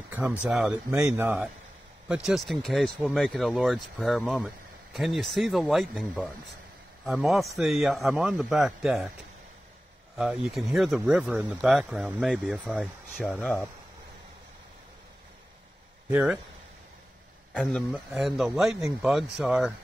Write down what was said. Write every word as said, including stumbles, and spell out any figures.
Comes out. It may not, but just in case, we'll make it a Lord's Prayer moment. Can you see the lightning bugs? I'm off the, uh, I'm on the back deck. Uh, you can hear the river in the background, maybe, if I shut up. Hear it? And the, and the lightning bugs are